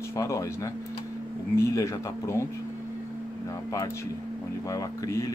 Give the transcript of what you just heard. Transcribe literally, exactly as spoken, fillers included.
Os faróis, né? O milha já está pronto, já a parte onde vai o acrílico.